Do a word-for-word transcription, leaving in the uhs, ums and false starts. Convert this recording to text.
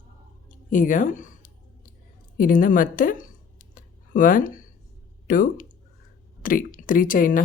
ಈಗ ಇಲ್ಲಿಂದ ಮತ್ತೆ one two three three ಚೈನ್ನ.